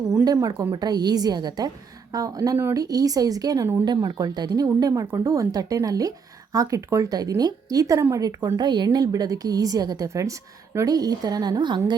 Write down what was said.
ಉಂಡೆ ಮಾಡ್ಕೊಂಬಿಟ್ರೆ ಈಸಿ ಆಗುತ್ತೆ. ನಾನು ನೋಡಿ ಈ ಸೈಜ್ಗೆ ನಾನು ಉಂಡೆ ಮಾಡ್ಕೊಳ್ತಾ ಇದ್ದೀನಿ. ಉಂಡೆ ಮಾಡಿಕೊಂಡು ಒಂದು ತಟ್ಟೆನಲ್ಲಿ ಹಾಕಿಟ್ಕೊಳ್ತಾ ಇದ್ದೀನಿ. ಈ ಥರ ಮಾಡಿಟ್ಕೊಂಡ್ರೆ ಎಣ್ಣೆಲಿ ಬಿಡೋದಕ್ಕೆ ಈಸಿ ಆಗುತ್ತೆ ಫ್ರೆಂಡ್ಸ್. ನೋಡಿ, ಈ ಥರ ನಾನು.